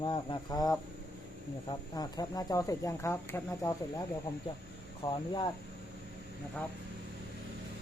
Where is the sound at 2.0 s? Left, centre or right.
Centre.